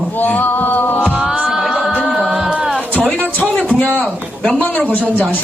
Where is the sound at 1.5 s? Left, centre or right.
Centre.